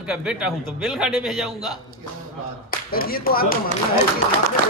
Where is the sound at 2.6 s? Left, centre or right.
Left.